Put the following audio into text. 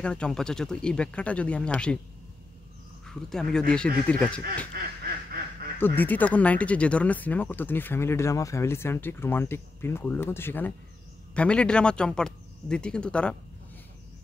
এখানে চম্পা চাচা। তো এই ব্যাখ্যাটা যদি আমি আসি, শুরুতে আমি যদি এসে দিতির কাছে, তো দিতি তখন 90-তে যে ধরনের সিনেমা করতো, তিনি family drama, family centric romantic film করলেও কিন্তু সেখানে ফ্যামিলি ড্রামা চম্পার দিতি কিন্তু তারা।